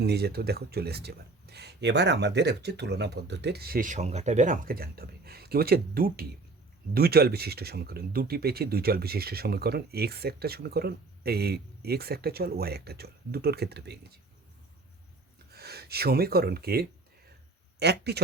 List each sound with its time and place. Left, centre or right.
0.0 s speech: right
15.5 s speech: right